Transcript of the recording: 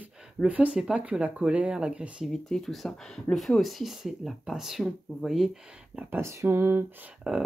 Le feu, c'est pas que la colère, l'agressivité, tout ça. Le feu aussi, c'est la passion, vous voyez, la passion.